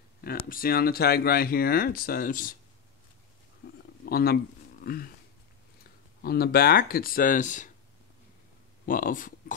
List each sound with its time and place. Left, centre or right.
0.2 s speech: left
3.6 s a sound: left
4.0 s speech: left
4.8 s a sound: left
6.2 s speech: left
8.8 s speech: left